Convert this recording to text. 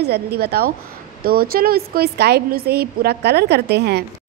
जल्दी बताओ। तो चलो इसको स्काई ब्लू से ही पूरा कलर करते हैं।